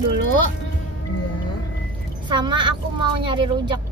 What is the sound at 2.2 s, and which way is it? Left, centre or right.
A woman's voice, centre.